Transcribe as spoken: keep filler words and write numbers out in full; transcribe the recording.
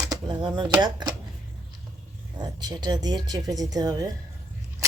লাগানো যাক। আচ্ছা, এটা দিয়ে চেপে দিতে হবে।